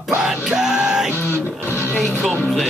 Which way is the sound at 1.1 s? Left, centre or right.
Left.